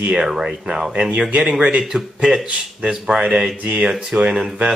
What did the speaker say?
Right now, and you're getting ready to pitch this bright idea to an investor.